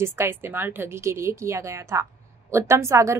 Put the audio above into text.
जिसका इस्तेमाल ठगी के लिए किया गया था। उत्तम सागर।